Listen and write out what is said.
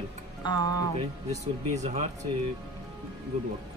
Okay, this will be the heart. Good work.